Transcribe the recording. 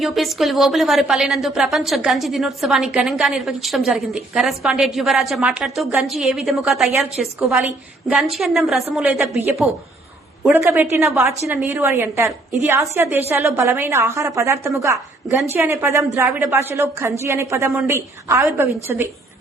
UP school Obulavaripalle నందు ప్రపంచ గంజి దినోత్సవాన్ని ఘనంగా నిర్వహించడం జరిగింది. కరస్పాండెంట్ యువరాజ మాట్లాడుతూ గంజి ఏ విధముగా తయారు చేసుకోవాలి, గంజి అన్నం రసము లేదా బియ్యపు ఉడకబెట్టిన వాచిన నీరు అని అంటారు. ఇది ఆసియా దేశాల్లో బలమైన ఆహార పదార్థముగా గంజి అనే పదం ద్రావిడ భాషలో కంజి అనే పదం నుండి ఆవిర్భవించింది.